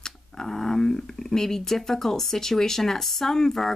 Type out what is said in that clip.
maybe difficult situation that some